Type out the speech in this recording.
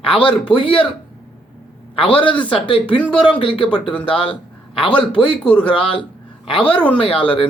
அவர் பொய்யர். அவரது சட்டை பின்புறம் கிழிக்கப்பட்டிருந்தால் அவள் பொய் கூறுகிறாள், அவர் உண்மையாளர்.